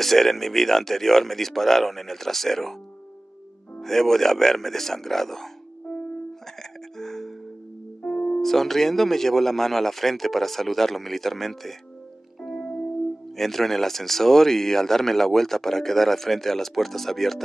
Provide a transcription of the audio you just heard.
Ser en mi vida anterior me dispararon en el trasero. Debo de haberme desangrado. Sonriendo me llevó la mano a la frente para saludarlo militarmente. Entro en el ascensor y al darme la vuelta para quedar al frente a las puertas abiertas,